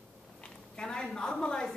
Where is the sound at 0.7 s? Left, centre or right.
Centre.